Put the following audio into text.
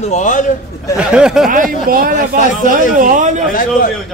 Óleo. Vai embora vazando óleo.